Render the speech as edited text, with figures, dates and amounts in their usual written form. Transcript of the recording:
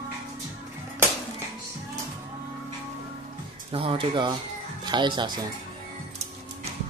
然后这个抬一下先。